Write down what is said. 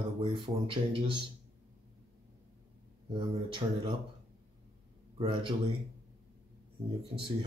The waveform changes. And I'm going to turn it up gradually, and you can see